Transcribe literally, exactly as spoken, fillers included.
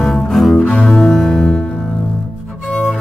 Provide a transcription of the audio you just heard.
(no speech)